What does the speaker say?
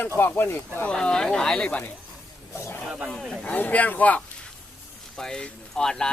ยนคอกวะนี่ โอ้ย หลายเลยบัดนี้ หมูเปลี่ยนคอก ไปออดละ